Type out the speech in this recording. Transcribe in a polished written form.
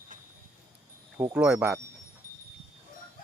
600 บาท